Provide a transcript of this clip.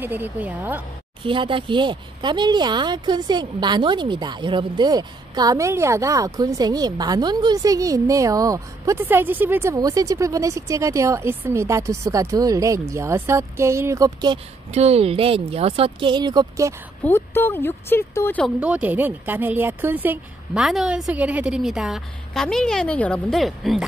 해드리고요. 귀하다 귀해 까멜리아 군생 10,000원입니다. 여러분들 까멜리아가 군생이 10,000원 군생이 있네요. 포트 사이즈 11.5cm 풀분의 식재가 되어 있습니다. 두수가 둘, 넷, 여섯 개, 일곱 개, 둘, 넷, 여섯 개, 일곱 개, 보통 6, 7도 정도 되는 까멜리아 군생 10,000원 소개를 해드립니다. 까멜리아는 여러분들.